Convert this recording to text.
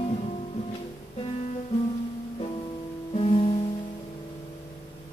(no speech)